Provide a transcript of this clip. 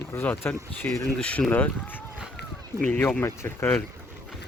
Zaten şehrin dışında milyon metrekarelik.